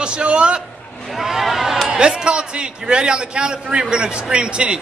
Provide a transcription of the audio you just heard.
Show up? Let's call Tink. You ready? On the count of three, we're going to scream Tink.